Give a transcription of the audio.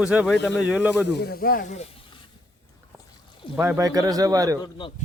છે ભાઈ, તમે જોઈ લો બધું. ભાઈ ભાઈ કરે છે વાર્યો.